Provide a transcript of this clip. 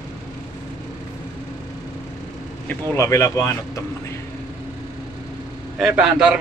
Nipulla vielä painottamaan. Niin eipähän tarvi.